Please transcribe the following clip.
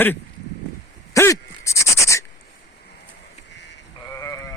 Hey!